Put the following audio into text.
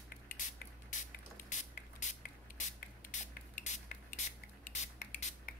(no speech)